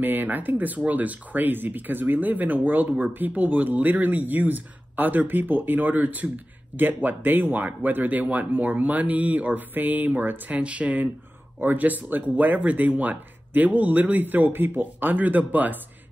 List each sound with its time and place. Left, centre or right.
0.0 s speech: right
10.6 s speech: right